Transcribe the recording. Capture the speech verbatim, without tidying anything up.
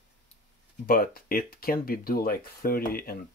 But it can be do like thirty and